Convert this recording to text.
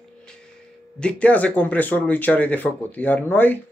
Dictează compresorului ce are de făcut, iar noi